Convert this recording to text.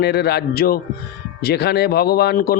রাজ্য, যেখানে ভগবান কোনো।